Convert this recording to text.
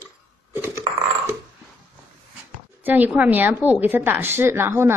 将一块棉布给它打湿，然后呢，